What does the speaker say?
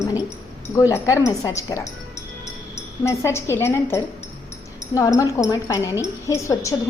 गोलाकार मसाज करा. मसाज केल्यानंतर नॉर्मल कोमट पाण्याने हे स्वच्छ धुवून.